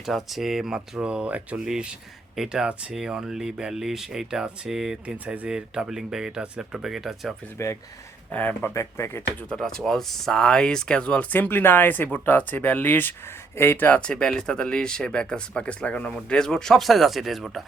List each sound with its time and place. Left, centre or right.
0.0 s speech: centre
0.9 s speech: right
1.5 s speech: centre
5.0 s speech: right
5.5 s speech: centre
6.8 s speech: centre
7.6 s speech: left
8.3 s speech: left
8.7 s speech: left
9.6 s speech: centre
11.3 s speech: left
14.0 s speech: centre